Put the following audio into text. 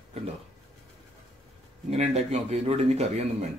കണ്ടോ, ഇങ്ങനെ ഉണ്ടാക്കി നോക്കി. ഇതിനോട് ഇനി കറിയൊന്നും വേണ്ട.